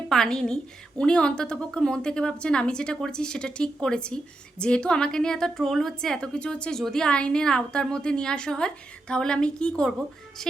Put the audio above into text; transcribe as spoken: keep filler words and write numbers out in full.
Panini. উনি অন্ততপক্ষে মন থেকে ভাবছেন আমি যেটা করেছি সেটা ঠিক করেছি, যেহেতু আমাকে নিয়ে এত ট্রোল হচ্ছে, এত কিছু হচ্ছে, যদি আইনের আওতার মধ্যে নিয়ে আসা হয় তাহলে আমি কি করব।